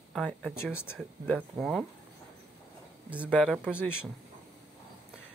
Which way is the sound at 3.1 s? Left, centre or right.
Centre.